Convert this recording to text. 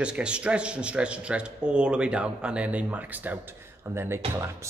Just get stretched and stretched and stretched all the way down, and then they maxed out and then they collapse.